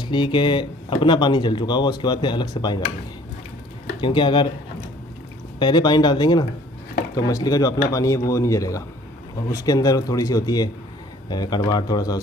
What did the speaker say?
मछली के अपना पानी जल चुका होगा, उसके बाद फिर अलग से पानी डालेंगे, क्योंकि अगर पहले पानी डाल देंगे ना तो मछली का जो अपना पानी है वो नहीं जलेगा और उसके अंदर थोड़ी सी होती है कड़वाहट थोड़ा सा।